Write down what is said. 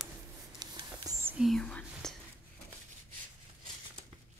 Let's see what.